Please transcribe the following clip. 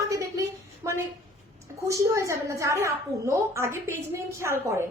আমাকে দেখলে মানে খুশি হয়ে যাবেন না যে আরে আপু, নো, আগে পেজ নেম খেয়াল করেন।